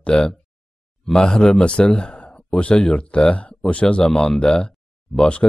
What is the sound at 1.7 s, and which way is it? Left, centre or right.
Speech, left.